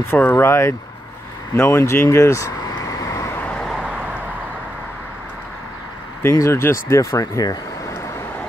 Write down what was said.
For a ride, no Njingas. Things are just different here.